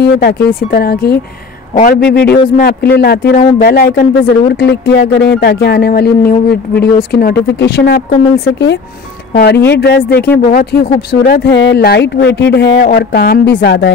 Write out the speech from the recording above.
ताकि इसी तरह की और भी वीडियोस मैं आपके लिए लाती रहूं। बेल आइकन पे ज़रूर क्लिक किया करें ताकि आने वाली न्यू वीडियोस की नोटिफिकेशन आपको मिल सके। और ये ड्रेस देखें, बहुत ही खूबसूरत है, लाइट वेटेड है और काम भी ज़्यादा है।